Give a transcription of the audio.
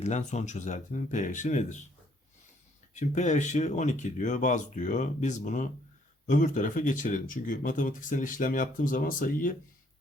Edilen son çözeltinin pH'i nedir? Şimdi pH'i 12 diyor, baz diyor. Biz bunu öbür tarafa geçirelim. Çünkü matematiksel işlem yaptığım zaman sayıyı